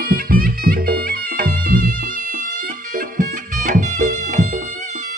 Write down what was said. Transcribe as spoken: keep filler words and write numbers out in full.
(no speech)